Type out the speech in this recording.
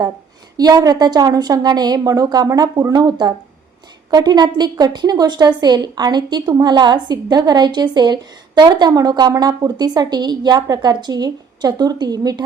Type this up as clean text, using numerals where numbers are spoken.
या व्रताच्या अनुषंगाने मनोकामना पूर्ण होतात. कठीणातली कठीण गोष्ट असेल आणि ती तुम्हाला सिद्ध करायची असेल तर त्या मनोकामना पूर्तीसाठी या प्रकारची चतुर्थी मिठा.